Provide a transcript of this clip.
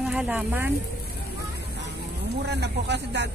Mga halaman. Mura na po kasi dati.